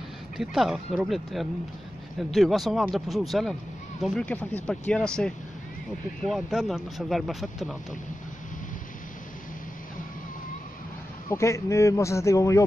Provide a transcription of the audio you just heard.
Titta, vad roligt. En duva som vandrar på solcellen. De brukar faktiskt parkera sig uppe på antennen för att värma fötterna antagligen. Okej, nu måste jag sätta igång och jobba.